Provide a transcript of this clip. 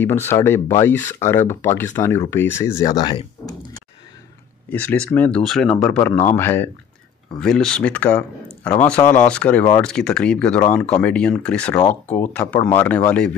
22.5 अरब पाकिस्तानी रुपए से ज़्यादा है। इस लिस्ट में दूसरे नंबर पर नाम है will Smith का। रवां साल ऑस्कर अवार्ड्स की तकरीब के दौरान comedian Chris rock को थप्पड़ मारने वाले।